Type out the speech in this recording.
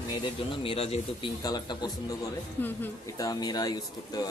মেয়েদের জন্য, মেয়েরা যেহেতু পিঙ্ক কালারটা পছন্দ করে, এটা মেয়েরা ইউজ করতে পারে।